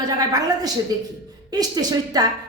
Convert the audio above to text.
জায়গায় বাংলাদেশে দেখি স্টেশনটা।